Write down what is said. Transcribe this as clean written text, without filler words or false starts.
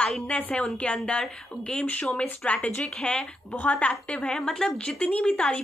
Kindness है उनके अंदर, गेम शो में स्ट्रैटेजिक हैं, बहुत एक्टिव हैं, मतलब जितनी भी तारीफ।